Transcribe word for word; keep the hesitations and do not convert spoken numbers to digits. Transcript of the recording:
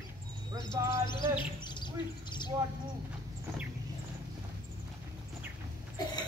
Right by the left, quick forward move.